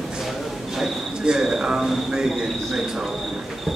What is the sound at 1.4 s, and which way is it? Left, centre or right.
Speech, centre.